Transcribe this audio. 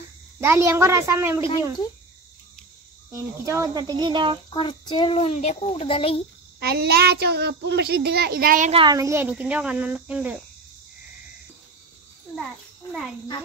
ഇതലിയാൻ കൊറേ സമയം പിടിക്കും. എനിക്ക് ചോന്നിട്ടില്ലല്ലോ, കുറച്ചേ ഉള്ളൂ. എന്റെ കൂടുതലായി. അല്ല ചുവപ്പും, പക്ഷെ ഇതാ ഞാൻ കാണില്ല. എനിക്കും ചുവന്നൊക്കെ ഉണ്ട്.